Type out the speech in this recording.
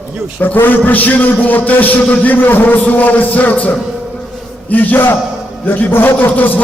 Такою причиною було те, що тоді ви голосували серцем. І я, як і багато хто з вас,